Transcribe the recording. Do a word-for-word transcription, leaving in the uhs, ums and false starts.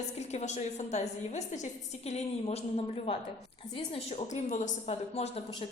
Скільки вашої фантазії вистачить, стільки ліній можна намалювати. Звісно, що окрім велосипедок можна пошити.